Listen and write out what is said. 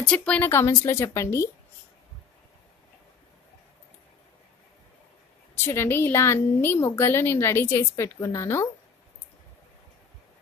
నచ్చకపోయినా కామెంట్స్లో చెప్పండి. చూడండి, ఇలా అన్ని మొగ్గలు నేను రెడీ చేసి పెట్టుకున్నాను.